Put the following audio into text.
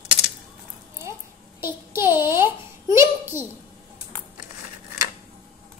ଟିକେ ନିମକି।